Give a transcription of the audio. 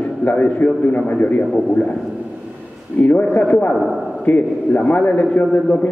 La adhesión de una mayoría popular. Y no es casual que la mala elección del